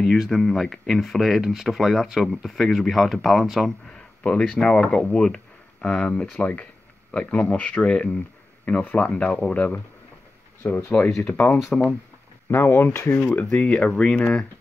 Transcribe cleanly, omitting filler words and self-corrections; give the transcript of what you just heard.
Use them like inflated and stuff like that, so the figures would be hard to balance on. But at least now I've got wood, it's like a lot more straight and, you know, flattened out or whatever. So it's a lot easier to balance them on. Now on to the arena.